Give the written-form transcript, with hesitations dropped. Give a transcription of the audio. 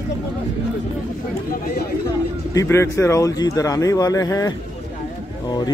Tea break से राहुल जी इधर आने ही वाले हैं और।